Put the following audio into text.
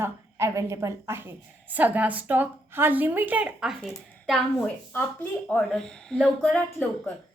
Available आहे. सगळा stock हा लिमिटेड आहे, त्यामुळे आपली ऑर्डर लवकरात लवकर.